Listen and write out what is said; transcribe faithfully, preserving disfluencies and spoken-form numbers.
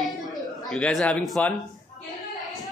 You guys are having fun?